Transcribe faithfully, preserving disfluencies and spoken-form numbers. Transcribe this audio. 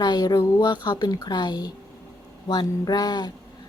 รรู้ว่าเขาเป็นใคร วันแรก